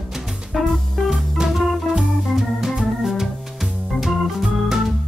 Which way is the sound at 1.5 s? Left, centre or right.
Centre.